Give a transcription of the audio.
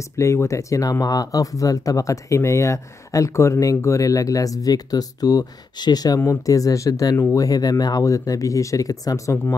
Display، وتأتينا مع أفضل طبقة حماية الكورنينج غوريلا جلاس فيكتوس 2. شاشة ممتازة جدا، وهذا ما عودتنا به شركة سامسونج.